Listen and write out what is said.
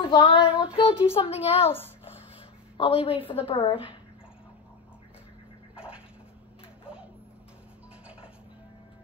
Move on. Let's go do something else while we wait for the bird.